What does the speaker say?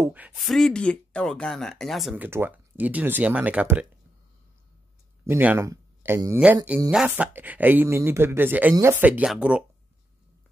Free die ɛwɔ Ghana ɛnyɛ asɛm ketewa. Yɛdi no so yɛma ne kaprɛ. Me nuanom, ɛnyɛ afa ɛyi me nipa bi bɛ sɛ ɛnyɛ fɛ di agorɔ.